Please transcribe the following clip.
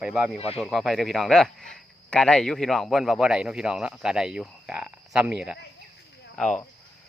ไปบ่มีขอโทษขออภัยเด้อพี่น้องเด้อ ก็ได้อยู่พี่น้องบ่นว่าบ่ได้เนาะพี่น้องเนาะก็ได้อยู่ก็ซ้ำนี่ล่ะ เอา